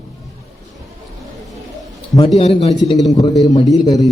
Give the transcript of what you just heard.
മടി ആരും കാണിച്ചില്ലെങ്കിലും കുറെ പേര് മടിയിൽ കയറി.